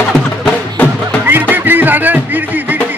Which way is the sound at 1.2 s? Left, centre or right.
Right.